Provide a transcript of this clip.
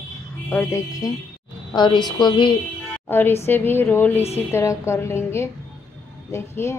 और देखिए, और इसको भी और इसे भी रोल इसी तरह कर लेंगे। देखिए।